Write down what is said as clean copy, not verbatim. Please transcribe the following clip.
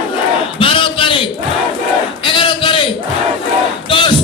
12 তারিখ, 11 তারিখ, 10।